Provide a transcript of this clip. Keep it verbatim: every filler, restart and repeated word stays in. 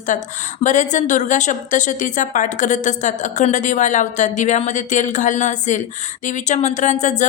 असतात. बरेच जण दुर्गा सप्तशतीचा पाठ करत असतात, अखंड दिवा लावतात, दिव्यामध्ये तेल घालणं असेल, देवीच्या मंत्रांचा जप.